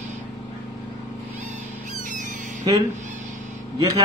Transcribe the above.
फिर ये।